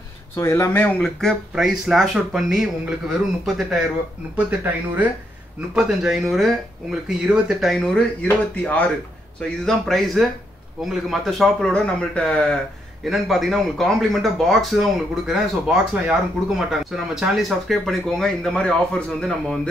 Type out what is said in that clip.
So எல்லாமே உங்களுக்கு price slash out பண்ணி உங்களுக்கு வெறும் 38,000, 38,500, 35,500, உங்களுக்கு 28,500, 26. ஸோ இதுதான் ப்ரைஸு. உங்களுக்கு மற்ற ஷாப்போட நம்மள்ட்ட என்னன்னு பார்த்தீங்கன்னா உங்களுக்கு காம்ப்ளிமெண்ட்டாக பாக்ஸ் தான் உங்களுக்கு கொடுக்குறேன். ஸோ பாக்ஸ்லாம் யாரும் கொடுக்க மாட்டாங்க. ஸோ நம்ம சேனலை சப்ஸ்கிரைப் பண்ணிக்கோங்க. இந்த மாதிரி ஆஃபர்ஸ் வந்து நம்ம வந்து.